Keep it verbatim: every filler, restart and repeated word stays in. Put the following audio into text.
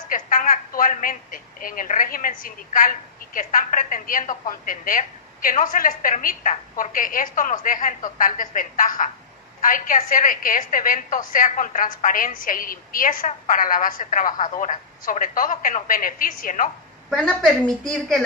Que están actualmente en el régimen sindical y que están pretendiendo contender, que no se les permita, porque esto nos deja en total desventaja. Hay que hacer que este evento sea con transparencia y limpieza para la base trabajadora, sobre todo que nos beneficie, ¿no? Van a permitir que